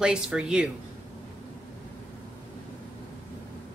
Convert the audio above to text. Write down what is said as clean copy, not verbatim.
Place for you.